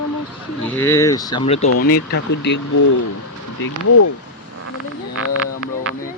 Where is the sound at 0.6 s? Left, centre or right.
Centre.